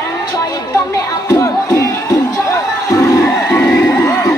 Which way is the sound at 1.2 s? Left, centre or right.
Left.